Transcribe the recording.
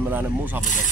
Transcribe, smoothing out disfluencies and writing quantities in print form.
Musavideo.